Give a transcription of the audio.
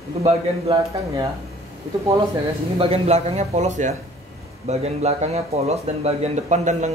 Untuk bagian belakangnya itu polos ya guys. Ini bagian belakangnya polos ya. Bagian belakangnya polos dan bagian depan dan